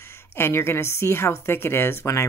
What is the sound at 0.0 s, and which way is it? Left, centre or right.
A woman's voice, left.